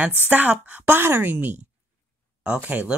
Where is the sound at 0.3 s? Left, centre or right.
Right.